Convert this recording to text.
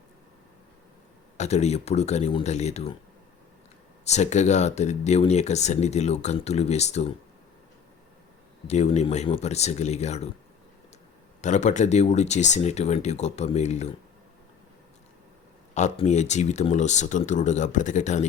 అతడు ఎప్పుడు కానీ ఉండలేదు. చక్కగా అతని దేవుని యొక్క సన్నిధిలో గంతులు వేస్తూ దేవుని మహిమపరచగలిగాడు. తన పట్ల దేవుడు చేసినటువంటి గొప్ప మేళ్ళు, ఆత్మీయ జీవితంలో స్వతంత్రుడుగా బ్రతకటానికి.